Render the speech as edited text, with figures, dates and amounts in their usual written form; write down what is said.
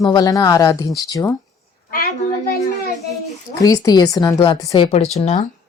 వలన ఆరాధించుచు క్రీస్తు యేసునందు అతిశయపడుచున్న.